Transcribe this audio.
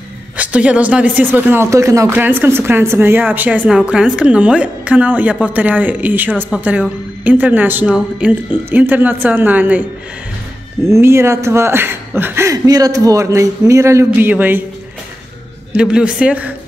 Что я должна вести свой канал только на украинском, с украинцами я общаюсь на украинском, но мой канал, я повторяю и еще раз повторю, international, интернациональный, миротворный, миролюбивый. Люблю всех.